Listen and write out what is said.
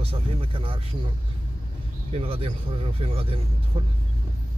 صافي ما كنعرف شنو فين غادي نخرج وفين غادي ندخل.